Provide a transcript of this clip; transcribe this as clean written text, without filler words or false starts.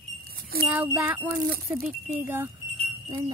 Now that one looks a bit bigger than